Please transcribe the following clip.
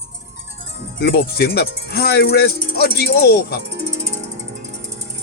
ระบบเสียงแบบ High Res Audio ครับ